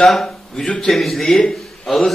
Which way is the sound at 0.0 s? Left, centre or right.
Centre.